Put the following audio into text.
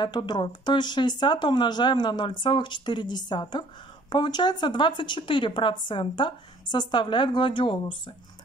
Эту дробь. То есть 60 умножаем на 0,4. Получается 24% составляют гладиолусы.